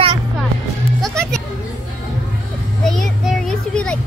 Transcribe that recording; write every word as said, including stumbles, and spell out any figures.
Look what they, they there used to be like.